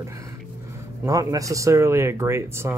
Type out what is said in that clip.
Not necessarily a great sign.